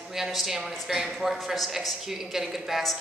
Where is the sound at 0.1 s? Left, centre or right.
Centre.